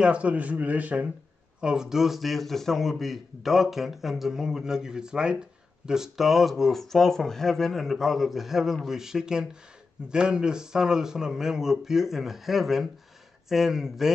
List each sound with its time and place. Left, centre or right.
0.0 s a man's voice: centre